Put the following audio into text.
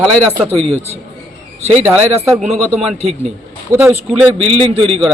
ঢালাই রাস্তা তৈরি হচ্ছে, সেই ঢালাই রাস্তার গুণগত মান ঠিক নেই। কোথাও স্কুলের বিল্ডিং তৈরি করা।